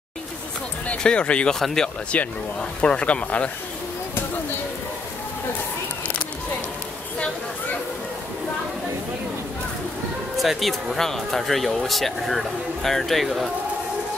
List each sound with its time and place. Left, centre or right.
0.8 s speech: centre
1.6 s speech: centre
2.1 s speech: left
10.3 s speech: centre